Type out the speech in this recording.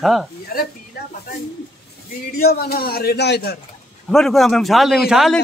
हाँ। अरे पीला पता नहीं, वीडियो बना रहे ना इधर। हम उछाल लेंगे, उछाल लेंगे।